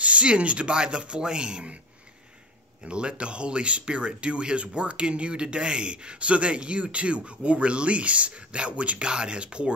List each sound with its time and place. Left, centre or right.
0.0 s speech: right
2.8 s speech: right